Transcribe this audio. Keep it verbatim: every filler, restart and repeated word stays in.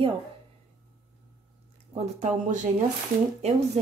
Ó. Quando tá homogêneo assim, eu usei.